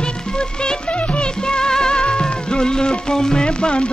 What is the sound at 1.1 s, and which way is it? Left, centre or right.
Music of bollywood, left.